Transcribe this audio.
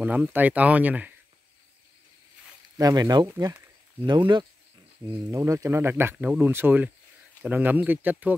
Một nắm tay to như này. Đang phải nấu nhé, nấu nước, nấu nước cho nó đặc đặc, nấu đun sôi lên cho nó ngấm cái chất thuốc.